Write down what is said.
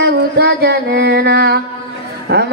তো জানে না।